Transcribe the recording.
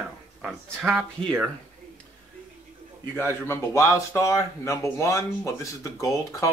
Now, on top here, you guys remember Wildstar, number 1? Well, this is the gold cover.